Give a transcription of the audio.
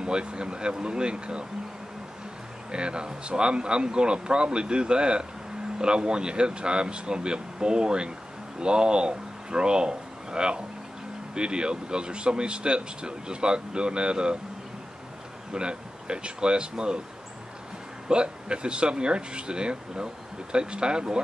Way for him to have a little income. And so I'm going to probably do that, but I warn you ahead of time, it's going to be a boring, long, drawn out video because there's so many steps to it, just like doing that etched glass mug. But if it's something you're interested in, you know, it takes time to learn.